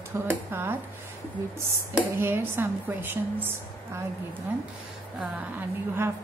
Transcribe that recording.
Third part, which here some questions are given and you have